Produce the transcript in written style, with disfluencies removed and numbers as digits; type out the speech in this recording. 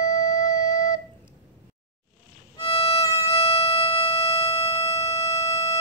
(no speech)